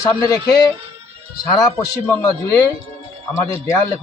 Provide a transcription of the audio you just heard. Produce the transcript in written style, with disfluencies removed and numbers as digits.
সামনে রেখে সারা পশ্চিমবঙ্গ জুড়ে আমাদের দেয়াল।